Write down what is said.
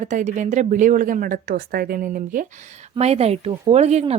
ಮಾಡ್ತಾ ಇದ್ದೀವಿ ಅಂದರೆ ಬಿಳಿ ಹೋಳಿಗೆ ಮಾಡೋದು ತೋರಿಸ್ತಾ ಇದ್ದೀನಿ ನಿಮಗೆ. ಮೈದಾ ಹಿಟ್ಟು ಹೋಳಿಗೆಗೆ ನಾವು.